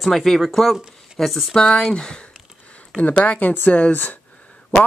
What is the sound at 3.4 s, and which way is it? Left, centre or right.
Speech, left.